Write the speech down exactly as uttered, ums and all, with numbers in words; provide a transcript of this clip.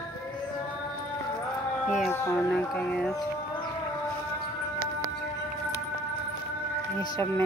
ये कोना का गेट, ये सब में।